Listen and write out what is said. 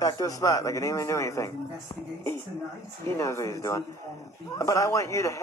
Back to his spot like I didn't even do anything. He knows what he's doing. But I want you to.